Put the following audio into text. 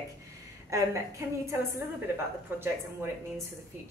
Can you tell us a little bit about the project and what it means for the future?